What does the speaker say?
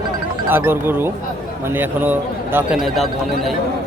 আগর গরু, মানে এখনো দাঁতে নাই, দাঁত ভাঙে নাই।